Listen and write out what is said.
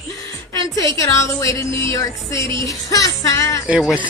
And take it all the way to New York City. It was.